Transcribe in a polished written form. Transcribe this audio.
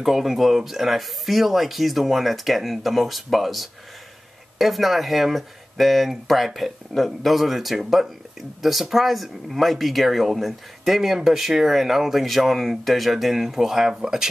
Golden Globes, and I feel like he's the one that's getting the most buzz. If not him, then Brad Pitt. Those are the two. But the surprise might be Gary Oldman. Demian Bichir and I don't think Jean Dujardin will have a chance.